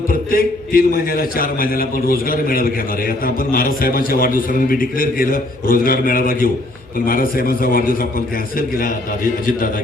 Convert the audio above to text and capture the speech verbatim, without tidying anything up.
प्रत्येक तीन महिन्याला, चार महिन्याला आपण रोजगार मेळावा घेणार आहे. आता आपण महाराज साहेबांच्या वाढदिवसाला मी डिक्लेअर केलं, रोजगार मेळावा घेऊ, पण महाराज साहेबांचा वाढदिवस आपण कॅन्सल केला. अजितदादा.